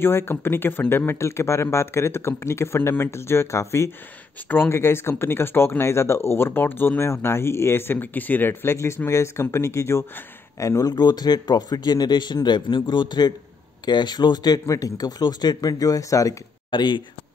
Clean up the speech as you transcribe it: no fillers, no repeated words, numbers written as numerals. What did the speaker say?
जो है कंपनी के फंडामेंटल के बारे में बात करें तो कंपनी के फंडामेंटल जो है काफ़ी स्ट्रॉन्ग है गाइस। कंपनी का स्टॉक ना ही ज़्यादा ओवरबॉट जोन में और ना ही ASM के किसी red flag list में गाइस। कंपनी की जो annual growth rate, profit generation, revenue growth rate, cash flow statement, income flow statement जो है सारी सारी।